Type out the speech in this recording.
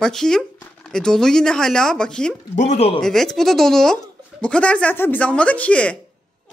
Bakayım. Dolu yine hala. Bakayım. Bu mu dolu? Evet, bu da dolu. Bu kadar zaten biz almadık ki.